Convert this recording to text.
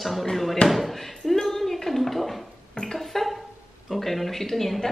Facciamo l'Oreo. Non mi è caduto il caffè. Ok, non è uscito niente.